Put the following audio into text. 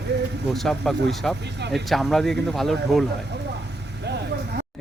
গোসাপ বা গুইসাপ, এর চামড়া দিয়ে কিন্তু ভালো ঢোল হয়।